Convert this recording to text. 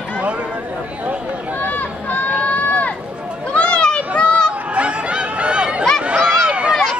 Come on, April! Let's go, April!